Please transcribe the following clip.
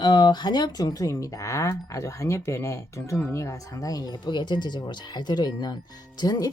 한엽 중투입니다. 아주 한엽변에 중투 무늬가 상당히 예쁘게 전체적으로 잘 들어있는 전.